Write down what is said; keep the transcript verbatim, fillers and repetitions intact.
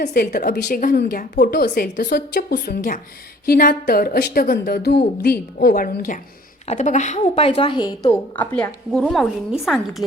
असेल तर अभिषेक घालून घ्या, फोटो असेल तर स्वच्छ पुसून घ्या, हिनातर अष्टगंध धूप दीप ओवाळून घ्या. आता बघा, हा उपाय जो आहे तो आपल्या गुरुमाऊलींनी सांगितले.